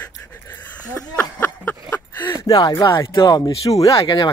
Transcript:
Dai, vai Tommy, su, dai che andiamo.